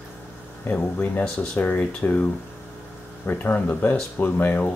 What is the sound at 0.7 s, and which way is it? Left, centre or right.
Speech, left.